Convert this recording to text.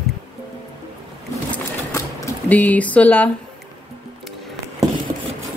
The solar.